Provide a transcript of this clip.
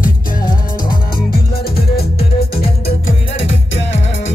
Onam gullar terib terib endi to'ylar kutgan.